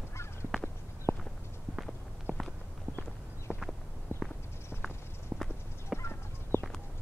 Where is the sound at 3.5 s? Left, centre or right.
Centre.